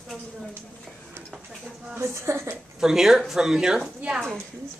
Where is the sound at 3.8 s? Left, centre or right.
Right.